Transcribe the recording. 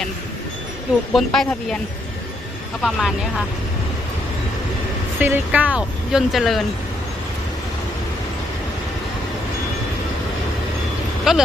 อยู่บนป้ายทะเบียน ก็ประมาณนี้ค่ะ ซีรีส์9ยนต์เจริญ ก็เหลือ